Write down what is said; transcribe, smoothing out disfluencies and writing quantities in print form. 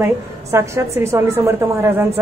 नाही, साक्षात श्री स्वामी समर्थ महाराजांचा.